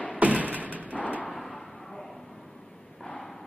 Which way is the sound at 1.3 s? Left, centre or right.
Centre.